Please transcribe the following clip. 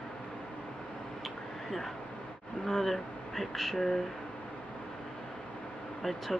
Yeah. Another picture I took.